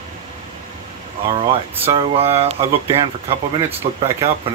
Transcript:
Alright, so I looked down for a couple of minutes, looked back up, and